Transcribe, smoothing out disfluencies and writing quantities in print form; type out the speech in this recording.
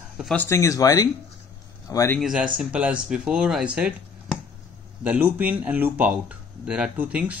The first thing is wiring. Wiring is as simple as before I said. The loop in and loop out. There are two things.